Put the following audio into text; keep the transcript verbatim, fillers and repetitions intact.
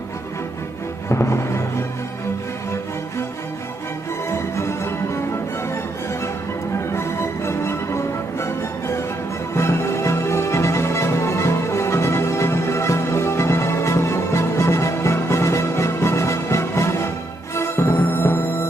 (no speech)